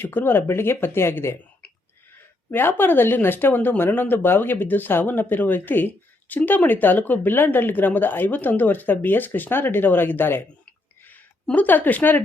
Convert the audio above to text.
ಶುಕ್ರವಾರ ಬೆಳಗ್ಗೆ ಪತ್ತೆಯಾಗಿದೆ. ವ್ಯಾಪಾರದಲ್ಲಿ ನಷ್ಟವೊಂದು ಮನನೊಂದು ಬಾವಿಗೆ ಬಿದ್ದು ಸಾವನ್ನಪ್ಪಿರುವ ವ್ಯಕ್ತಿ ಚಿಂತಾಮಣಿ ತಾಲೂಕು ಬಿಲ್ಲಾಂಡಹಳ್ಳಿ ಗ್ರಾಮದ 51 ವರ್ಷದ BS ಕೃಷ್ಣಾರೆಡ್ಡಿರವರಾಗಿದ್ದಾರೆ. ಮೃತ ಕೃಷ್ಣಾರೆಡ್ಡಿ.